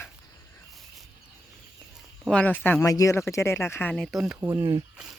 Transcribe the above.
เพราะว่าเราสั่งมาเยอะเราก็จะได้ราคาในต้นทุน